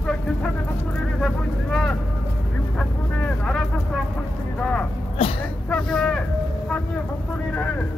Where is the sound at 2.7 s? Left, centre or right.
Centre.